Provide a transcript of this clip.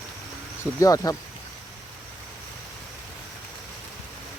สุดยอดครับ